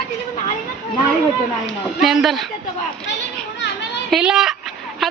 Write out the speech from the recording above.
ನಿಂದರ್ ಇಲ್ಲ.